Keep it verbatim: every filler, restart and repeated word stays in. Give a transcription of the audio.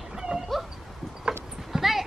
Oh, that.